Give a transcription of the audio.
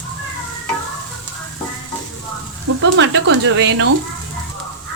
உப்பு மட்டும் கொஞ்சம் வேணும்.